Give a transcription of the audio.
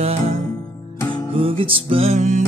Who gets burned.